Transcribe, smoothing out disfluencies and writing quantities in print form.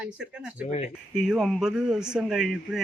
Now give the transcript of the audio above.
ഈ 9 ദിവസം കഴിഞ്ഞപ്പോൾ.